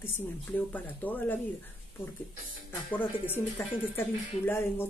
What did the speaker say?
Sin empleo para toda la vida, porque acuérdate que siempre esta gente está vinculada en